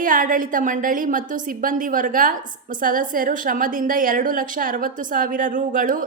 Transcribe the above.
ಆಡಳಿತ ಮಂಡಳಿ ಮತ್ತು ಸಿಬ್ಬಂದಿ ವರ್ಗ ಸದಸ್ಯರು ಶ್ರಮದಿಂದ 2,60,000 ರುಗಳು.